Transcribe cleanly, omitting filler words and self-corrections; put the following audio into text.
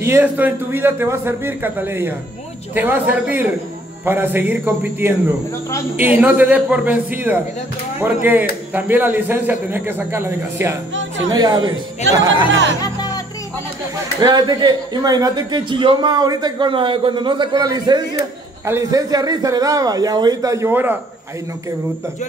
Y esto en tu vida te va a servir, Cataleya. Mucho. Te va a servir para seguir compitiendo. Y no te des por vencida, porque también la licencia tenés que sacarla, desgraciada. Si no, ya ves. Fíjate que, imagínate que chilló más ahorita cuando no sacó la licencia risa le daba, y ahorita llora. Ay, no, qué bruta.